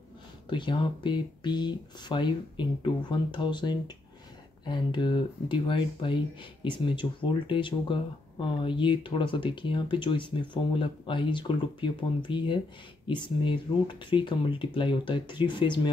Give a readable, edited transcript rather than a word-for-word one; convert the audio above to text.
तो यहाँ पे P 5 into 1000 and divide by इसमें जो वोल्टेज होगा, ये थोड़ा सा देखिए यहाँ पे जो इसमें formula I equal to P upon V है, इसमें √3 का मल्टीप्लाई होता है थ्री फेज में।